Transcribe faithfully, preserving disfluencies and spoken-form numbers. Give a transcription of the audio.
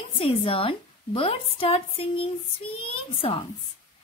Season, birds start singing sweet songs.